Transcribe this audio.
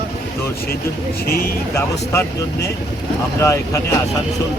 তো সেই ব্যবস্থার জন্যে আমরা এখানে আসানসোল।